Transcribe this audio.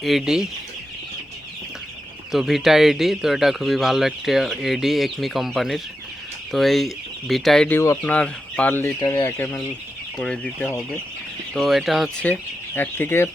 এডি, তো ভিটা এডি, তো এটা খুবই ভালো একটা এডি একমি কোম্পানির। তো এই ভিটা এডিও আপনার পার লিটারে 1 ml করে দিতে হবে। তো এটা হচ্ছে 1 থেকে